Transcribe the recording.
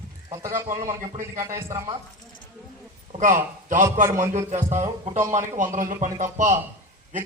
కొత్తగా పనులు మనకి ఎప్పటి నుంచి కేటాయిస్తారమ్మా? ఒక జాబ్ కార్డు మంజూరు చేస్తారు. కుటుంబానికి 100 రోజుల పని తప్ప.